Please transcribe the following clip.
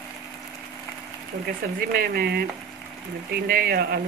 क्योंकि सब्ज़ी में मैं टिंडे या आलू।